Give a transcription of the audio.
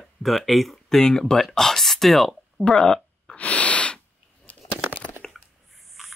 The eighth thing, but oh, still, bruh.